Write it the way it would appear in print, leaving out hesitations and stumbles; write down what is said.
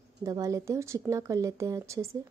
दबा लेते हैं और चिकना कर लेते हैं अच्छे से।